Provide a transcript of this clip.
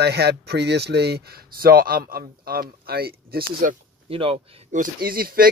I had previously. So this is a, you know, it was an easy fix.